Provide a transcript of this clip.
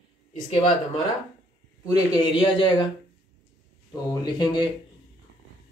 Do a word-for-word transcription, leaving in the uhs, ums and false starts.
इसके बाद हमारा पूरे का एरिया आ जाएगा, तो लिखेंगे।